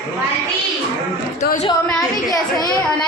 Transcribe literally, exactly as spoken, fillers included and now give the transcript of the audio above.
તો જો અમે આવી ગયા છે અને.